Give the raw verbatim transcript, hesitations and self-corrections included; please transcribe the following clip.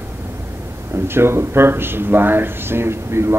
until the purpose of life seems to be lost.